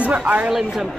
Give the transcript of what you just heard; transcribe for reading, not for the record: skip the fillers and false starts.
Where Ireland and